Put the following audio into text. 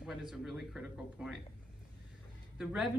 What is a really critical point. The revenue.